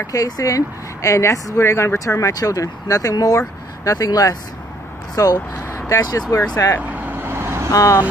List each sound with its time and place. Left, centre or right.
0.0 s a woman's voice: left
5.2 s a woman's voice: left
5.5 s vehicle: left
5.9 s speech: left
6.3 s a woman's voice: left
6.8 s vehicle: right
7.2 s vehicle: right
7.7 s speech: left